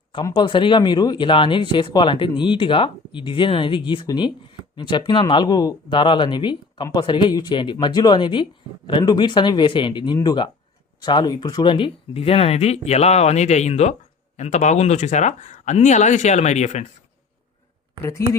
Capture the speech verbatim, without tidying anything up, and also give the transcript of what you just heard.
కంపల్సరీగా మీరు ఇలా అనేది చేసుకోవాలంటే నీట్గా ఈ డిజైన్ అనేది గీసుకుని నేను చెప్పిన నాలుగు దారాలు అనేవి కంపల్సరీగా యూజ్ చేయండి. మధ్యలో అనేది రెండు బీడ్స్ అనేవి వేసేయండి నిండుగా, చాలు. ఇప్పుడు చూడండి డిజైన్ అనేది ఎలా అనేది అయ్యిందో, ఎంత బాగుందో చూసారా. అన్నీ అలాగే చేయాలి my dear friends. ప్రతిదీ.